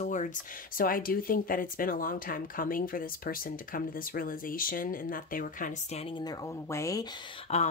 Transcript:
Swords. So I do think that it's been a long time coming for this person to come to this realization and that they were kind of standing in their own way.